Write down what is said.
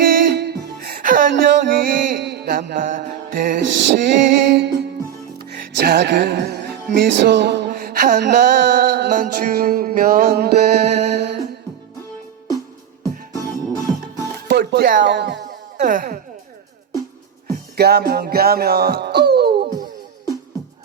안녕이란 말 대신 작은 미소 하나만 주면 돼. Fall down. 가면 가면.